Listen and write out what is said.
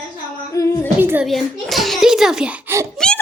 Widzowie, widzowie,